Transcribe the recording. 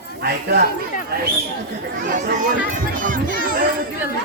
ऐका. असं बोल.